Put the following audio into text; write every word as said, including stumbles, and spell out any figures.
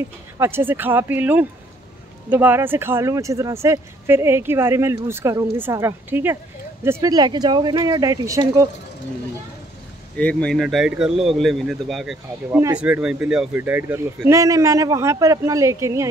अच्छे से खा पी लूँ, दोबारा से खा लूँ अच्छी तरह से, फिर एक ही बारी में लूज़ करूँगी सारा, ठीक है। जसप्रीत लेके जाओगे ना या डाइटिशियन को? एक महीना डाइट कर लो, अगले महीने दबा के खा के वापस वेट वहीं पे ले आओ, फिर डाइट कर लो फिर। नहीं नहीं, मैंने वहाँ पर अपना लेके नहीं आई।